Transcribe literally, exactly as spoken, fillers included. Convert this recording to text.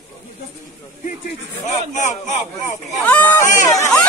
Up, up, up, up, up.